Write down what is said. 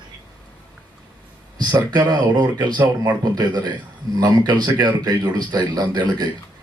ಸರ್ಕಾರ ಅವ್ರವ್ರ ಕೆಲಸ ಅವ್ರು ಮಾಡ್ಕೊತ ಇದ್ದಾರೆ, ನಮ್ಮ ಕೆಲಸಕ್ಕೆ ಯಾರು ಕೈ ಜೋಡಿಸ್ತಾ ಇಲ್ಲ ಅಂತ ಹೇಳಕ್ಕೆ.